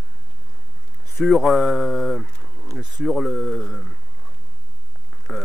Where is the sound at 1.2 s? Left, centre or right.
Centre.